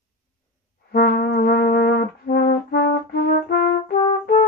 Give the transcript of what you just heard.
(no speech)